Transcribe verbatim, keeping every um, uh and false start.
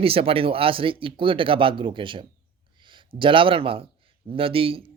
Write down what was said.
સપાટીનો આશરે એકોતેર ટકા ભાગ રોકે છે. જલાવરણમાં નદી.